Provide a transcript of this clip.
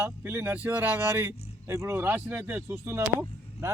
పిల్లి నరసింహారావు గారి ఇప్పుడు రాశిని అయితే చూస్తున్నాము.